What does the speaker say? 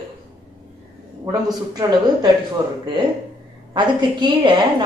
உடம்பு சுற்றளவு 34 இருக்குது. அதுக்கு கீழே.